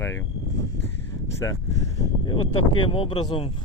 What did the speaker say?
Все. І от таким образом.